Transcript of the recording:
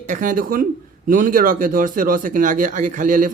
এখানে দেখুন নুনকে রকে ধরছে, র সেকেন্ড আগে আগে খালি আলিফ।